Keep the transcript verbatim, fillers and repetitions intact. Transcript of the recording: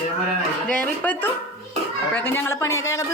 ജയം ഇപ്പൊ എത്തും. അപ്പോഴൊക്കെ ഞങ്ങളെ പണിയൊക്കെ ഞങ്ങൾ.